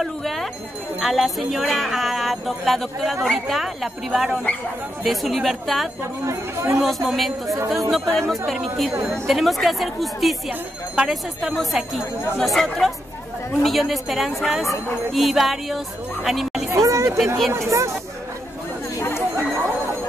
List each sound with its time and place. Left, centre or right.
0.0 s speech: centre
6.2 s speech: right
7.1 s speech: centre
7.4 s speech: right
7.9 s speech: centre
16.7 s speech: right
18.9 s chatter: left